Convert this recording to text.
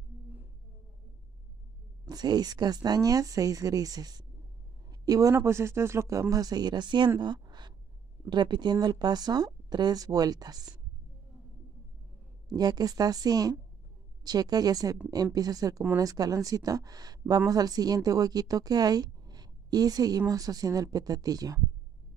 6 castañas, 6 grises. Y bueno, pues esto es lo que vamos a seguir haciendo, repitiendo el paso 3 vueltas. Ya que está así, checa, ya se empieza a hacer como un escaloncito. Vamos al siguiente huequito que hay y seguimos haciendo el petatillo.